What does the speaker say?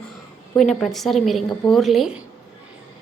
పోయిన ప్రతిసారి మీరు ఇంకా పోర్లే.